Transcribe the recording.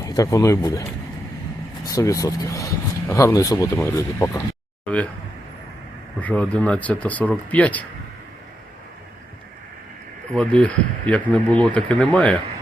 І так воно і буде. 100%. Гарної суботи, мої люди. Пока. Вже 11:45. Води як не було, так і немає.